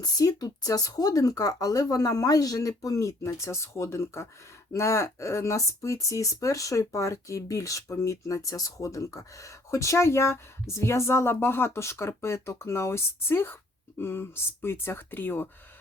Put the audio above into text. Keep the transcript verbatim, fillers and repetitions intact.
Тут ця сходинка, але вона майже непомітна, ця сходинка. На, на спиці з першої партії більш помітна ця сходинка. Хоча я зв'язала багато шкарпеток на ось цих спицях тріо.